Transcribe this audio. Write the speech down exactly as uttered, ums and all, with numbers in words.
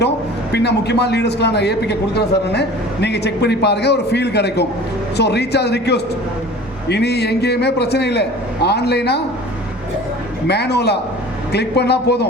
பின்ன முக்கியமான லீடர்ஸ்க்குலாம் நான் ஏபிகே கொடுக்குறேன் சார்னு நீங்கள் செக் பண்ணி பாருங்கள், ஒரு ஃபீல் கிடைக்கும். So recharge request இனி எங்கேயுமே பிரச்சனை இல்லை. ஆன்லைனாக மேனுவலாக கிளிக் பண்ணால் போதும்.